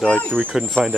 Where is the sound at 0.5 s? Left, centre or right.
Centre.